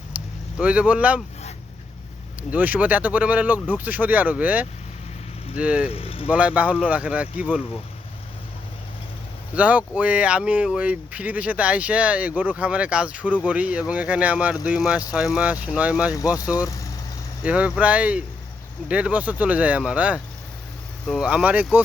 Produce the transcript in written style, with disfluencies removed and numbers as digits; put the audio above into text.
তো ওই যে বললাম যে ওই সময় এত পরিমাণে লোক ঢুকছে সৌদি আরবে যে বলায় বাহুল্য রাখে না, কি বলবো। যাই হোক, ওই আমি ওই ফ্রি ভিসাতে আইসা এই গরু খামারে কাজ শুরু করি এবং এখানে আমার 2 মাস, 6 মাস, 9 মাস, বছর, এভাবে প্রায় 1.5 বছর চলে যায় আমার। হ্যাঁ, তো আমার এই।